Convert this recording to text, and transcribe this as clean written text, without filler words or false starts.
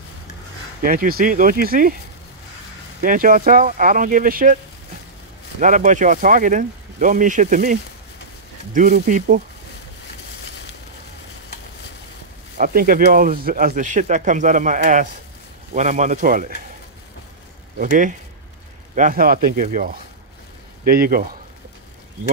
Can't you see? Don't you see? Can't y'all tell? I don't give a shit. Not about y'all targeting. Don't mean shit to me. Doodle people. I think of y'all as the shit that comes out of my ass when I'm on the toilet. Okay? That's how I think of y'all. There you go.